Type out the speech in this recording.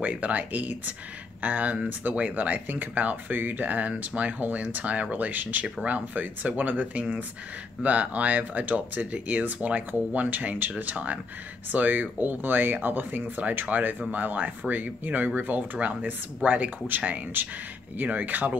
Way that I eat and the way that I think about food and my whole entire relationship around food. So one of the things that I've adopted is what I call one change at a time. So all the other things that I tried over my life, revolved around this radical change, cut